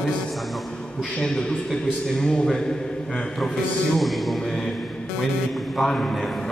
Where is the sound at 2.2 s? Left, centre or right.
Centre.